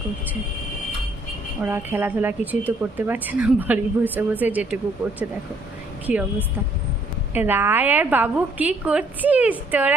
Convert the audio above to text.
করছে ওরা, খেলাধুলা কিছুই তো করতে পারছে না, বাড়ি বসে বসে যেটুকু করছে, দেখো কি অবস্থা। রায় আর বাবু কি করছিস তোরা?